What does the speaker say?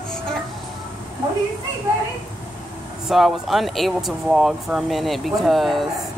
What do you see, buddy? So I was unable to vlog for a minute because